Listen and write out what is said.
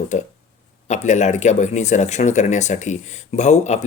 होतं. आपल्या लाडक्या बहिणीचं रक्षण करण्यासाठी भाऊ आपल्या.